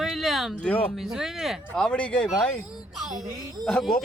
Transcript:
જોઈ લે આમ તું લ્યો. મમ્મી જોઈ લે. આવડી ગઈ ભાઈ.